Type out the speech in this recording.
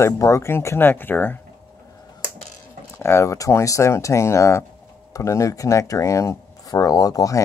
A broken connector out of a 2017. I put a new connector in for a local.